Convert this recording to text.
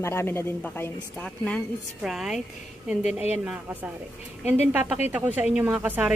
Marami na din ba kayong stock ng Sprite? And then, ayan mga kasari. And then, papakita ko sa inyo mga kasari.